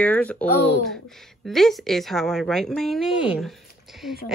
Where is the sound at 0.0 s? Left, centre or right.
Centre.